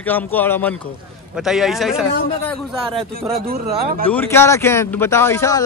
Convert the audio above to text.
हमको और अमन को। बताइए ऐसा ऐसा मुंह में क्या घुसा रहा है तू, थोड़ा दूर रहा। दूर क्या रखे हैं बताओ, ऐसा।